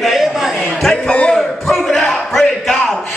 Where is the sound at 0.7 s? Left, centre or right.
Centre.